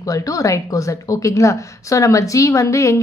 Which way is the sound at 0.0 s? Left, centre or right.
Left.